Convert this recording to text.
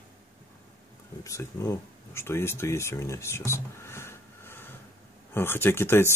Выписать. Ну, что есть, то есть у меня сейчас. Хотя китайцы.